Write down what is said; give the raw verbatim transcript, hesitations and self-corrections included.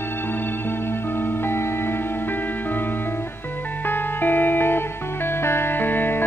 (no speech)